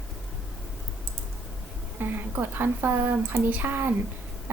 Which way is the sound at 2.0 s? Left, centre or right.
Right.